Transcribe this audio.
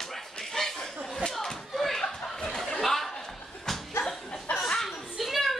Wrestling. 2, 3.